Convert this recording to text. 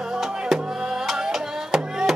(no speech)